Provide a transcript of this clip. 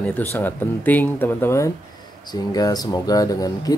Itu sangat penting teman-teman, sehingga semoga dengan kita